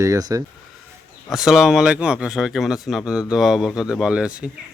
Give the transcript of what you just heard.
গেছে। আসসালামু আলাইকুম, আপনারা সবাই কেমন আছেন? আপনাদের দোয়া বরকতে ভালো আছি।